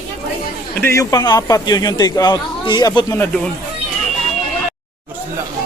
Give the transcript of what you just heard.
Hindi, yung pang-apat yun yung take out. Iabot mo na doon.